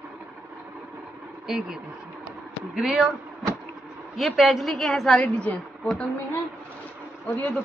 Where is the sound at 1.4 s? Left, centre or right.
Centre.